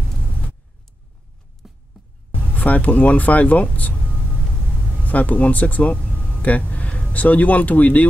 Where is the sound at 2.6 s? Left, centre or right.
Left.